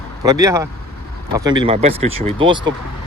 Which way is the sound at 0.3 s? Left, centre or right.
Centre.